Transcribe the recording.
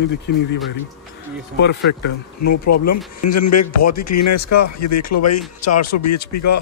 दिखी नहीं रही वायरिंग, परफेक्ट है, no problem. Engine brake बहुत ही क्लीन है इसका, ये देख लो भाई 400 bhp का।